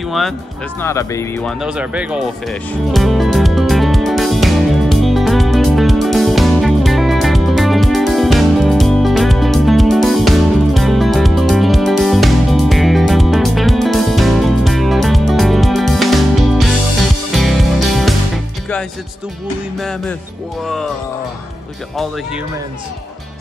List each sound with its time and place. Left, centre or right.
0.7 s speech: centre
2.9 s music: centre
19.8 s speech: centre